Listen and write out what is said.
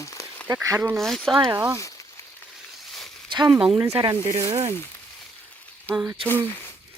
근데 가루는 써요. 처음 먹는 사람들은 좀.